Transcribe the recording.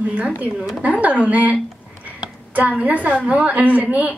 なんていうの？なんだろうね。じゃあ皆さんも一緒に。